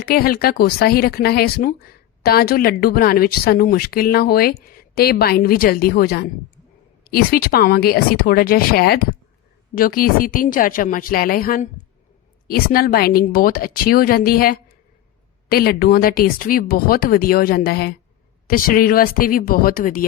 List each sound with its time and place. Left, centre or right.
0.0 s speech: left